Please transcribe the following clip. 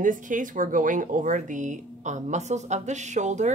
In this case, we're going over the muscles of the shoulder.